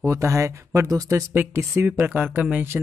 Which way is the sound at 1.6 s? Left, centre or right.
Right.